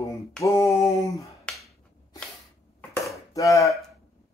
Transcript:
Boom, boom. Like that.